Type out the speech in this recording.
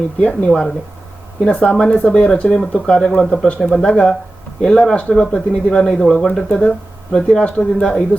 ನೀತಿಯ ನಿವಾರಣೆ. ಇನ್ನು ಸಾಮಾನ್ಯ ಸಭೆಯ ರಚನೆ ಮತ್ತು ಕಾರ್ಯಗಳು ಅಂತ ಪ್ರಶ್ನೆ ಬಂದಾಗ, ಎಲ್ಲ ರಾಷ್ಟ್ರಗಳ ಪ್ರತಿನಿಧಿಗಳನ್ನು ಇದು ಒಳಗೊಂಡಿರ್ತದೆ. ಪ್ರತಿ ರಾಷ್ಟ್ರದಿಂದ ಐದು.